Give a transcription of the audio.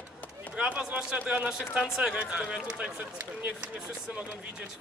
I brawo zwłaszcza dla naszych tancerek, które tutaj nie wszyscy mogą widzieć.